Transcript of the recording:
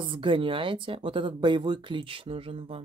Разгоняете. Вот этот боевой клич нужен вам.